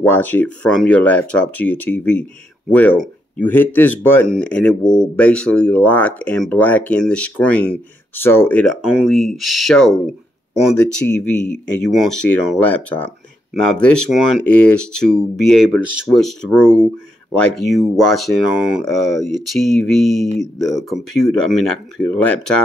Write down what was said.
Watch it from your laptop to your TV. Well, you hit this button and it will basically lock and blacken the screen, so it'll only show on the TV and you won't see it on the laptop. Now this one is to be able to switch through, like you watching on your TV, the computer, I mean not computer, laptop.